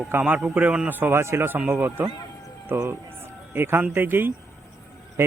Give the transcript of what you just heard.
কামারপুকুরে অন্য সভা ছিল সম্ভবত। তো এখান থেকেই।